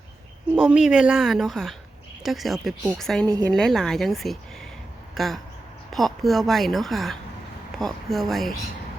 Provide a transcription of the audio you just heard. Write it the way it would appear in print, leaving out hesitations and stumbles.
บ่มีเวลาเนาะค่ะ จักสิเอาไปปลูกไสนี่เห็นหลายๆจั่งซี้ ก็เพาะเผื่อไว้เนาะค่ะ เพาะเผื่อไว้